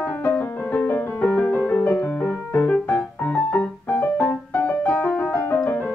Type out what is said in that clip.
(no speech)